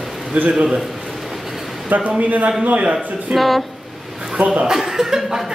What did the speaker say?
Wyżej brodę. Taką minę na gnoja jak przed chwilą. No. Fota.